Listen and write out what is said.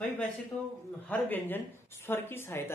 भाई वैसे तो हर व्यंजन स्वर की सहायता।